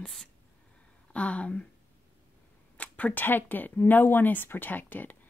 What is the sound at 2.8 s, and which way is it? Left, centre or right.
Speech, left.